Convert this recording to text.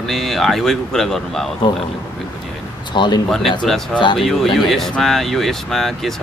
हाइवेको कुरा गर्नुभयो तपाईँहरूले पक्कै पनि होइन 6 लेनको भन्ने कुरा छ। अब यो यसमा के छ।